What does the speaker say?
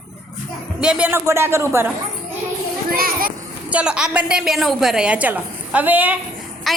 બે બેનો ઘોડા આગળ ઊભા રહો. ચલો, આ બંને બેનો ઊભા રહ્યા. ચલો, હવે.